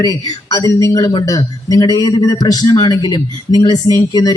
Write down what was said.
അതിൽ നിങ്ങളുമുണ്ട്. നിങ്ങളുടെ ഏതുവിധ പ്രശ്നമാണെങ്കിലും നിങ്ങളെ സ്നേഹിക്കുന്ന.